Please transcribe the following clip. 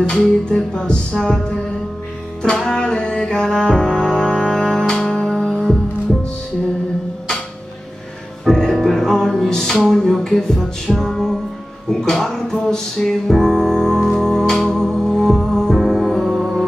Vite passate tra le galassie, e per ogni sogno che facciamo un corpo si muove.